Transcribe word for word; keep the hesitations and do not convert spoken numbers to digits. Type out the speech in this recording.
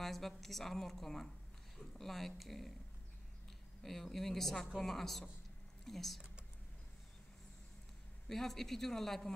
But these are more common, like uh, Ewing sarcoma and so. Yes. We have epidural lipoma.